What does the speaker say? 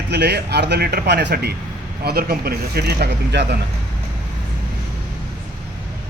घेतलेलं आहे अर्धा लिटर पाण्यासाठी अदर कंपनीचं. शेटजी, टाका तुमच्या हातानं.